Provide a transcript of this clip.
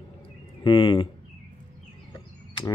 I